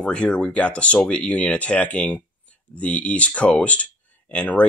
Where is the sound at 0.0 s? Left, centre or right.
Centre.